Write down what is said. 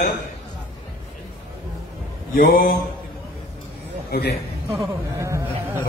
Yo. Okay.